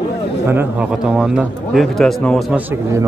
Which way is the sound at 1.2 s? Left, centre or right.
Centre.